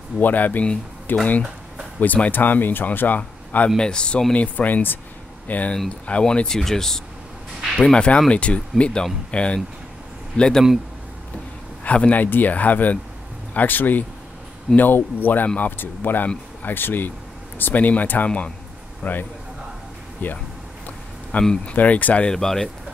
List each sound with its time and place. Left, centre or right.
0.2 s speech: left
2.0 s speech: left
2.4 s speech: left
3.7 s speech: centre
4.3 s speech: left
6.4 s speech: centre
11.8 s speech: left
20.2 s speech: left
21.4 s speech: centre
21.7 s speech: left
22.3 s speech: centre